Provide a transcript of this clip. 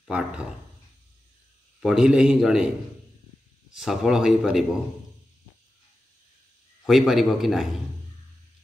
ପାଠ ପଢ଼ିଲେ ହିଁ ଜଣେ ସଫଳ ହୋଇପାରିବ କି ନାହିଁ?